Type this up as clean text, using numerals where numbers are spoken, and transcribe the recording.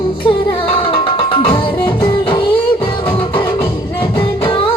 శంకరా భరత వేదముఖ నిరతనా.